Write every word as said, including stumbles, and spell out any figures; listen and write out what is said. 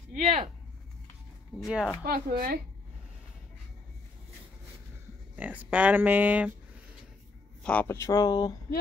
Yeah. Yeah. Okay. And Spider-Man, Paw Patrol. Yeah.